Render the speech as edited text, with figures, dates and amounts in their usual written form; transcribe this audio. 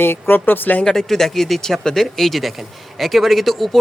Crop tops লেহেঙ্গাটা একটু দেখিয়ে দিচ্ছি আপনাদের। এই যে দেখেন, একেবারে কিন্তু উপর।